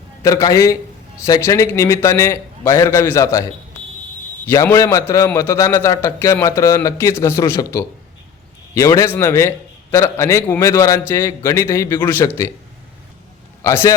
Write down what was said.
तर काही शैक्षणिक निमित्ताने बाहेरगावी जात आहेत. यामुळे मात्र मतदानाचा टक्के मात्र नक्कीच घसरू शकतो. एवढेच नव्हे तर अनेक उमेदवारांचे गणितही बिघडू शकते. असे.